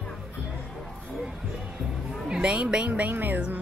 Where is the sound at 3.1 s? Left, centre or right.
Right.